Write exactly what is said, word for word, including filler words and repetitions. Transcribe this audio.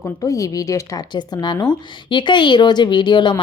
ఈ video start చేస్తున్నాను. ఇక ఈరోజు వీడియోలో.